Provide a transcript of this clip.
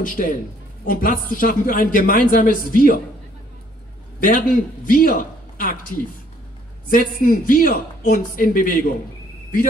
Stellen, um Platz zu schaffen für ein gemeinsames Wir. Werden wir aktiv? Setzen wir uns in Bewegung?